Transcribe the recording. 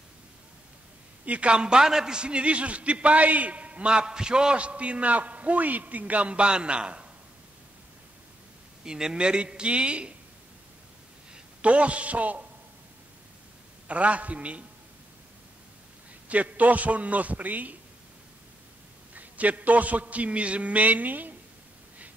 Η καμπάνα της συνειδήσεως χτυπάει, μα ποιος την ακούει την καμπάνα; Είναι μερικοί τόσο ράθιμοι και τόσο νοθροί και τόσο κοιμισμένοι.